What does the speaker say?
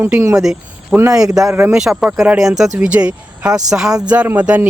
काउंटिंगमध्ये पुन्हा एकदा रमेश आप्पा कराड यांचाच विजय हा 6000 मतांनी.